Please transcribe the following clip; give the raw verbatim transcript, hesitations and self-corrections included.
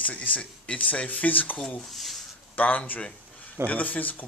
It's a, it's a, it's a physical boundary. The other physical.